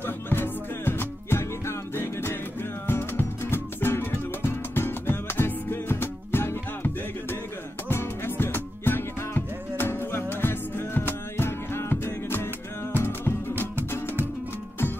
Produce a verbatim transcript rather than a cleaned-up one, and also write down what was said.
Wax ma est-ce que yaa ngi am dégg dégg. Sëriñ nee ma est-ce que yaa ngi am dégg dégg. Est-ce que yaa ngi am, wax ma est-ce que yaa ngi am dégg dégg.